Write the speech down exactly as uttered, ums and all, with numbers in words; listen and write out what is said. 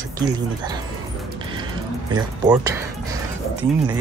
Que lindo, cara. Olha a porta. Tem